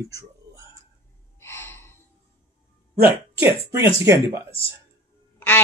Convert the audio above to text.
Neutral. Right, Kif, bring us the candy bars.